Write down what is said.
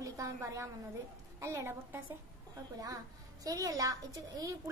പുള്ളിക്കാരൻ പറയാൻ വന്നത്. അല്ലേടാ പൊട്ടാസേ, കുഴപ്പമില്ല. ആ ശരിയല്ല, ഈ.